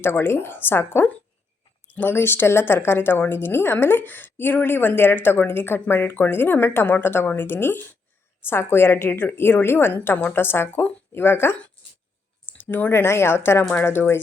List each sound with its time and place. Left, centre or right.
0.0 s a woman's voice: left
2.0 s a woman's voice: left
12.5 s a woman's voice: left